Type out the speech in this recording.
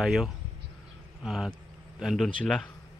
Tayo. At andun sila.